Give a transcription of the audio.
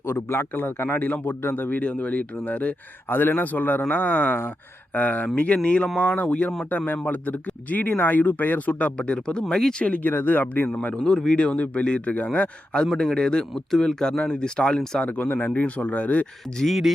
ஒரு black colour கண்ணாடிலாம் போட்டு அந்த வீடியோ வந்து வெளியிட்டிருந்தார். அதில் என்ன சொல்கிறாருன்னா, மிக நீளமான உயர்மட்ட மேம்பாலத்திற்கு ஜிடி நாயுடு பெயர் சூட்டப்பட்டிருப்பது மகிழ்ச்சி அளிக்கிறது அப்படின்ற மாதிரி வந்து ஒரு வீடியோ வந்து வெளியிட்டிருக்காங்க. அது மட்டும் கிடையாது, முத்துவேல் கருணாநிதி ஸ்டாலின் சாருக்கு வந்து நன்றின்னு சொல்கிறாரு. ஜிடி.